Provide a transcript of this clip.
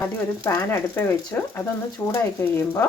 ആദ്യം ഒരു പാൻ അടുപ്പേ വെച്ചു. അതൊന്ന് ചൂടായി കഴിയുമ്പോൾ